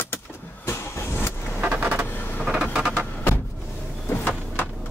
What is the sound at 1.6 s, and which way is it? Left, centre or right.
Vehicle, right.